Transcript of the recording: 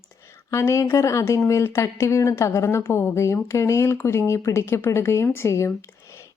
അനേകർ അതിന്മേൽ തട്ടിവീണു തകർന്നു പോവുകയും കെണിയിൽ കുരുങ്ങി പിടിക്കപ്പെടുകയും ചെയ്യും.